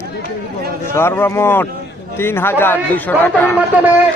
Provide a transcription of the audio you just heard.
সর্বমোট 3200 টাকা। মাধ্যমে।